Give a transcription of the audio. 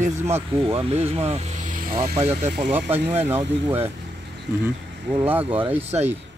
Mesma cor, a mesma. O rapaz até falou, rapaz, não é não, eu digo é. Vou lá agora, é isso aí.